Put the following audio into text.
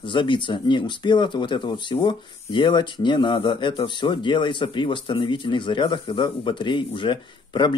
Забиться не успела, то вот это вот всего делать не надо. Это все делается при восстановительных зарядах, когда у батареи уже проблемы.